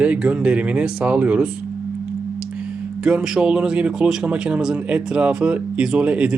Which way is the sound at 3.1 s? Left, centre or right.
Centre.